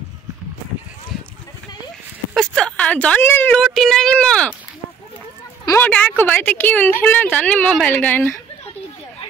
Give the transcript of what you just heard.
कस्तो झन्नै लोटिन नि म गएको भए त के हुन्थेन, झन्नै मोबाइल गएन।